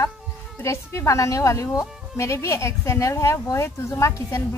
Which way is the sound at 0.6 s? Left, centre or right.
Left.